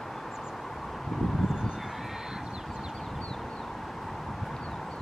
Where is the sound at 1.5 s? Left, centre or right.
Centre.